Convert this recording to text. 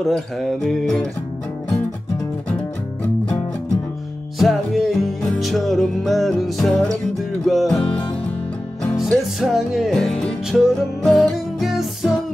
하네. 세상에 이처럼 많은 사람들과 세상에 이처럼 많은 개성.